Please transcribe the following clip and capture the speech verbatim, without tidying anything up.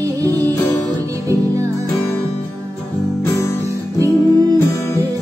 ගුලි වෙලා. වින්ද.